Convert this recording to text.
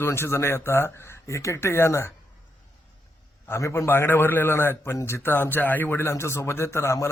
200 जण येता, एक एकटे या ना. आम्ही पण बांगड्या भरलेल्या नाहीत, पण जिथं आमचे आई वडील आमच्या सोबत आहेत तर आम्हाला.